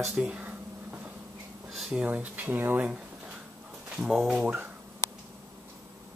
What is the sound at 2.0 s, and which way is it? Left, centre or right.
Speech, centre.